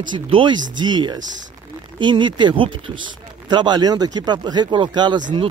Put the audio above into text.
2 dias ininterruptos trabalhando aqui para recolocá-las no